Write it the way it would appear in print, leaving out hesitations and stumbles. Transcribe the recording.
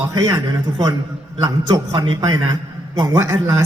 แค่อย่างเดียวนะทุกคนหลังจบคอนนี้ไปนะ หวังว่า ATLAS.